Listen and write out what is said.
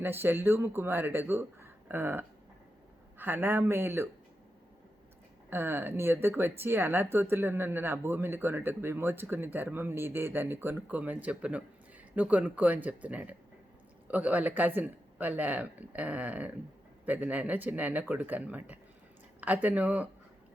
షల్లూము కుమారుడగు హనమేలు నీ యొద్దకు వచ్చి అనాతోతులోనున్న నా భూమిని కొనుటకు విమోచకుని ధర్మం నీదే, దాన్ని కొనుక్కోమని చెప్పును, నువ్వు కొనుక్కో అని చెప్తున్నాడు. ఒక వాళ్ళ కజిన్, వాళ్ళ పెదనాయన చిన్నాయన కొడుకు అనమాట. అతను.